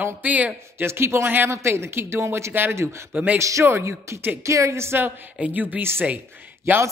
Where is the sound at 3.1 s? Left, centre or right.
Right.